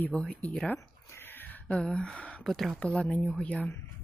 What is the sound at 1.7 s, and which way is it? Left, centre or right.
Speech, centre.